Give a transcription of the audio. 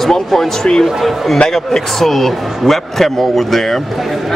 1.3 megapixel webcam over there.